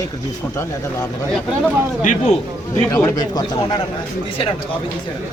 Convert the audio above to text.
ఇక్కడ తీసుకుంటాం లేదా లోపల దీపు దీపు. పెట్టుకొస్తాను.